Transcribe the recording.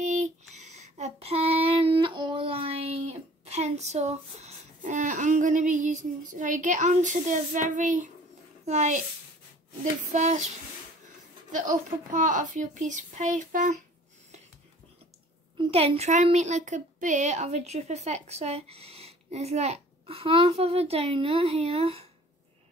A pen or like a pencil. I'm going to be using, so you get onto the very, like, the upper part of your piece of paper. And then try and make like a bit of a drip effect. So there's like half of a donut here.